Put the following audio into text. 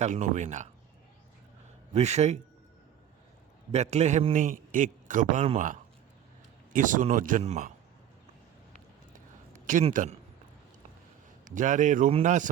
નોવેના. વિષય: બેથલેહેમની એક ગભાણમાં ઈસુનો જન્મ. ચિંતન. જ્યારે રોમના